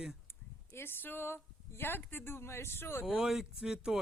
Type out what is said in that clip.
І що? Як ти думаєш, що там? Ой, цвітой.